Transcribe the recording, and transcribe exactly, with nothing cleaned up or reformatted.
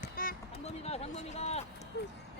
상범이가, 상범이가.